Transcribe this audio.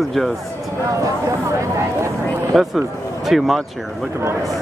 This is too much here. Look at this.